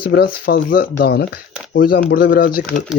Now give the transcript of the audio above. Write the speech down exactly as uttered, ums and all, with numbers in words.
Biraz fazla dağınık. O yüzden burada birazcık.